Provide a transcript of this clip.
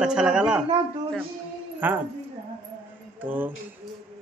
अच्छा लगला। हाँ तो।